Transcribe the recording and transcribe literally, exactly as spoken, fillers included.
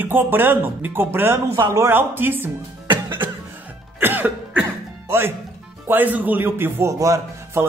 Me cobrando, me cobrando um valor altíssimo. Oi, quase engoli o pivô agora, falando.